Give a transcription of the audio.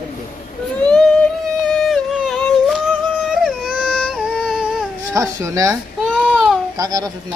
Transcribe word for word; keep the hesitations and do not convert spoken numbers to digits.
সাতশো না কাকার ওষুধ না।